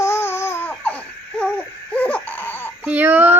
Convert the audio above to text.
Thiu.